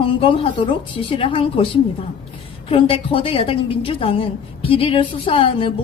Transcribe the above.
점검하도록 지시를 한 것입니다. 그런데 거대 야당인 민주당은 비리를 수사하는